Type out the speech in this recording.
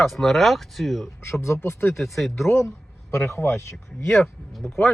Час на реакцію, щоб запустити цей дрон, перехватчик, є буквально.